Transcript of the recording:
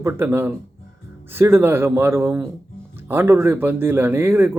நான் சீடனாக மாறவும் ஆண்டவருடைய பந்தியில் அநேகரை.